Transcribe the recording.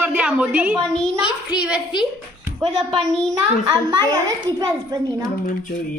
Ricordiamo di panino. Iscriversi. Questo panino. A Maya adesso ti piace il panino? Lo mangio io.